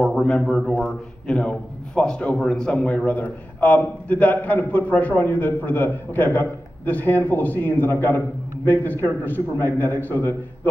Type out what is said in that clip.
Remembered or, you know, fussed over in some way or other. Did that kind of put pressure on you that for the, okay, I've got this handful of scenes and I've got to make this character super magnetic so that